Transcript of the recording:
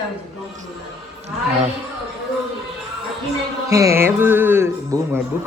હા. હે બહુ માર બહુ.